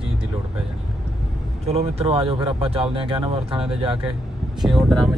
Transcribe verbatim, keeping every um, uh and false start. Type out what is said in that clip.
چیز دی لوڑ پے جانی۔ چلو مترو، آ جاؤ فیر آپاں چلدے آں کینورتھ والیاں دے جا کے چھے ڈرم۔